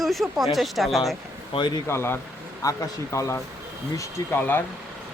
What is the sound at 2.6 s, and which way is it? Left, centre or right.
Speech, left.